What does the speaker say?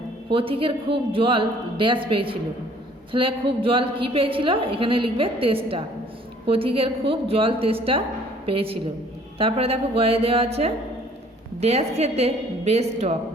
পথিকের খুব জল ড্যাশ পেয়েছিল। তাহলে খুব জল কি পেয়েছিল? এখানে লিখবে তেষ্টা। পথিকের খুব জল তেষ্টা পেয়েছিল। তারপরে দেখো গয়ে দেওয়া আছে ড্যাশ খেতে বেশ টক।